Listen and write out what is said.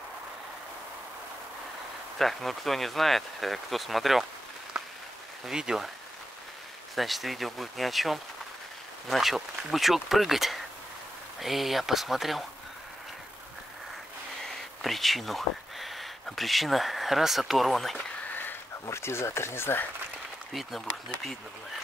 Так, ну кто не знает, кто смотрел видео, значит, видео будет ни о чем. Начал бычок прыгать, и я посмотрел причину. Причина раз оторванный амортизатор, не знаю, видно будет, да видно, наверное.